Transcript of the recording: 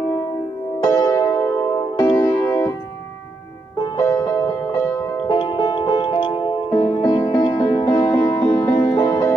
(no speech)